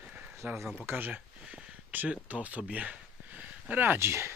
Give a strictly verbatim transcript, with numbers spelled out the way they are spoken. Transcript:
Zaraz Wam pokażę, czy to sobie radzi.